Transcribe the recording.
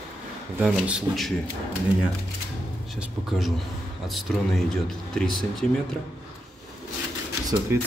В данном случае у меня, сейчас покажу, от струны идет 3 сантиметра. Соответственно,